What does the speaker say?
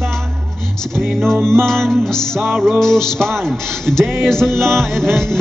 So pay no mind, my sorrow's fine. The day is alive and